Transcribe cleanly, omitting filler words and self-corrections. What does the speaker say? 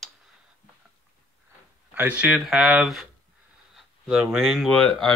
I should have the ring what I